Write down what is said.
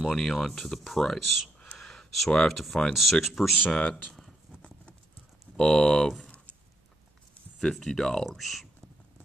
Money onto the price. So I have to find 6% of $50.